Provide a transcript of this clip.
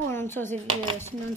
Non so se non